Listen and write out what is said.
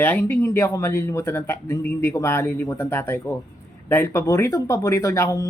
Kaya hindi ko malilimutan tatay ko. Dahil paboritong paborito niya akong.